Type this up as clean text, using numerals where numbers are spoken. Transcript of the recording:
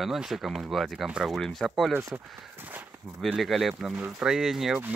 Анонсика мы с Владиком прогулимся по лесу в великолепном настроении.